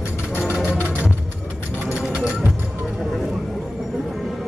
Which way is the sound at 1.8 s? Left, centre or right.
Centre.